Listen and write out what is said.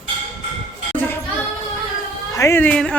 Hi, Rain.